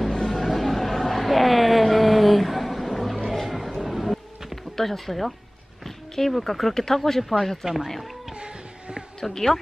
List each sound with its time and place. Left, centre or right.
0.1 s a sound: centre
3.3 s music: centre
4.7 s speech: centre
7.6 s speech: centre
8.4 s a sound: right
9.3 s speech: centre